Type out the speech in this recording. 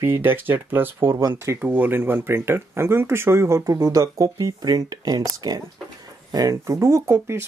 DeskJet Plus 4132 all-in-one printer. I'm going to show you how to do the copy, print and scan. And to do a copy, it's